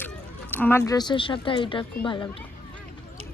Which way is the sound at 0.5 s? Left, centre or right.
Centre.